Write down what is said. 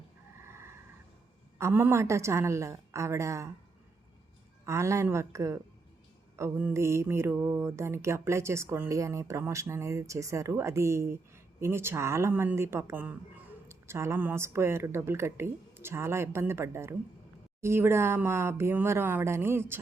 అమ్మ మాట ఛానల్ ఆవిడ ఆన్లైన్ వర్క్ ఉంది, మీరు దానికి అప్లై చేసుకోండి అని ప్రమోషన్ అనేది చేశారు. అది విని చాలామంది పాపం చాలా మోసపోయారు, డబ్బులు కట్టి చాలా ఇబ్బంది పడ్డారు. ఈవిడ మా భీమవరం ఆవిడని.